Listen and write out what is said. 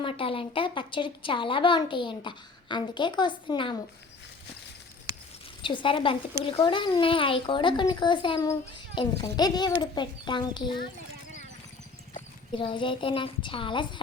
టమాటాలంట పచ్చడికి చాలా బాగుంటాయి అంట, అందుకే కోస్తున్నాము. చూసారా, బంతి పూలు కూడా ఉన్నాయి, అవి కూడా కొన్ని కోసాము, ఎందుకంటే దేవుడు పెట్టడానికి. ఈరోజైతే నాకు చాలా.